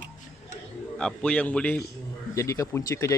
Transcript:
Apa yang boleh jadikan punca kejayaan?